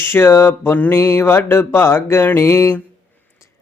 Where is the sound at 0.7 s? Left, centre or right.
Left.